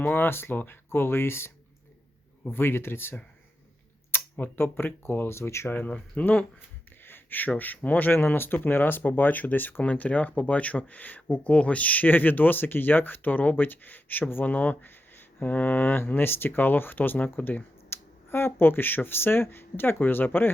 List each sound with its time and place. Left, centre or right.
0.0 s speech: left
5.7 s speech: left
7.0 s speech: left